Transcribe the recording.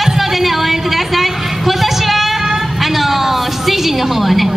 ますのでね、応援ください。今年は出陣の方はね。